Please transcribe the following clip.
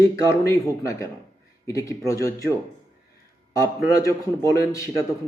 কারণেই হোক না কেন, এটা কি প্রযোজ্য? আপনারা যখন বলেন সেটা তখন।